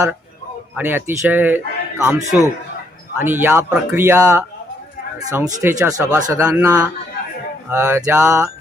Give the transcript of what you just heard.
आणि अतिशय कामसू आणि या प्रक्रिया संस्थेच्या सभासदांना ज्या.